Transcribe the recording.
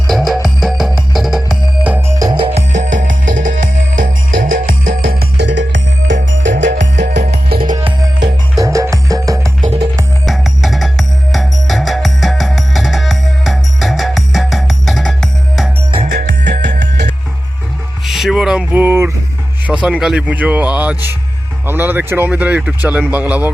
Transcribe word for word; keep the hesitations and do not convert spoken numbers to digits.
শিবরামপুর শ্মশানকালী পুজো আজ। আপনারা দেখছেন অমিত রায় ইউটিউব চ্যানেল বাংলা।